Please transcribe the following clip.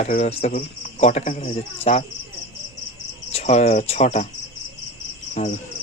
কাঠের ব্যবস্থা করুন। কটা কাঁকড়া আছে? 4, 6, 6টা। হ্যাঁ।